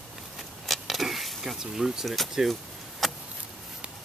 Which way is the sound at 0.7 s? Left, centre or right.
Centre.